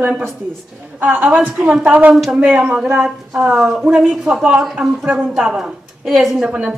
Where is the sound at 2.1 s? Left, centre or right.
Centre.